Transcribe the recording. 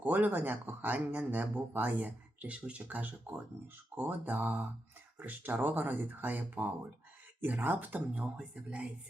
Розколювання кохання не буває, рішуче каже Конні. Шкода, розчаровано зітхає Пауль. І раптом в нього з'являється.